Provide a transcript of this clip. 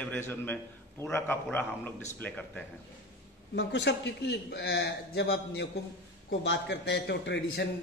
Celebration में पूरा का पूरा हम लोग डिस्प्ले करते हैं। मंकू साहब, क्योंकि जब आप न्योकुम को बात करते हैं तो ट्रेडिशन